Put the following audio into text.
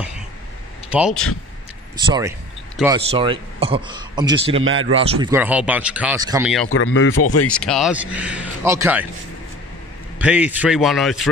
Fault. Sorry, guys, sorry. I'm just in a mad rush. We've got a whole bunch of cars coming in. I've got to move all these cars. Okay. P3103.